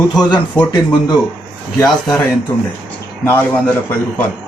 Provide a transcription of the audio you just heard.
2014 ముందు గ్యాస్ ధర ఎంత ఉండే? 410 రూపాయలు.